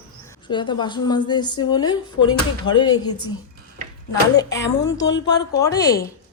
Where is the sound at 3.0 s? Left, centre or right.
Left.